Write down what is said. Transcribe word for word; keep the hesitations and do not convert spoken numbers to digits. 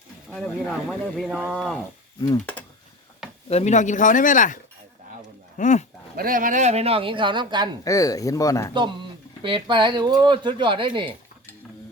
มาเด้อพี่น้องมาเด้อพี่น้อง อืมเอิ้นพี่น้องกินข้าวได้ไหมล่ะอืม มาเด้อมาเด้อพี่น้องกินข้าวน้ำกัน เออ เห็นบ่น่ะ ต้มเป็ดปลาไหลนี่โอ้สุดยอดได้นี่